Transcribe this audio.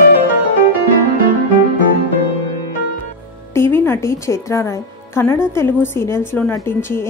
TV నటి చైత్రారాయ్ కన్నడ, తెలుగు సీరియల్స్లో నటించి